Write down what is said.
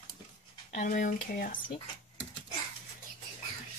Out of my own curiosity.